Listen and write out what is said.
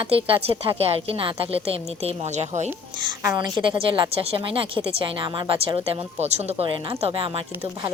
হাতের কাছে থাকে আর কি, না থাকলে তো এমনিতেই মজা হয়। আর অনেকে দেখা যায় লাচ্চা সেমাই না খেতে চায় না, আমার বাচ্চারও তেমন পছন্দ করে না, তবে আমার কিন্তু ভালো।